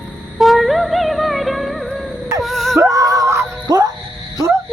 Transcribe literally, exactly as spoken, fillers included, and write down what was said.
ഒഴുകി വരും.